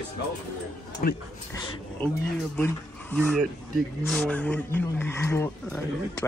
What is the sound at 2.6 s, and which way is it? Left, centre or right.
Speech, centre.